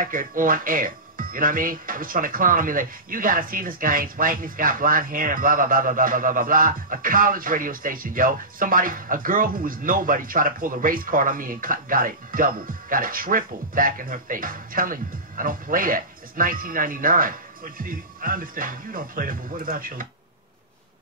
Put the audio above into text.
Record on air. You know what I mean? It was trying to clown on me like, you gotta see this guy, he's white and he's got blonde hair and blah, blah, blah, blah, blah, blah, blah, blah, blah. A college radio station, yo. Somebody, a girl who was nobody, tried to pull a race card on me and got it double, got it triple back in her face. I'm telling you, I don't play that. It's 1999. But see, I understand you don't play that, but what about your